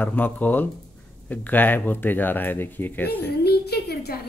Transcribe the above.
Thermocol गायब होते जा रहा है, देखिए कैसे नीचे गिर जा रहा।